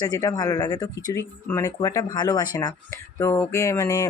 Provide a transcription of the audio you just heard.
যেটা ভালো লাগে। তো খিচুড়ি মানে খুব একটা ভালোবাসে না, তো ওকে মানে।